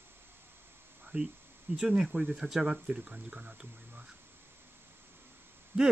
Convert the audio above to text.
はい。一応ね、これで立ち上がってる感じかなと思います。で、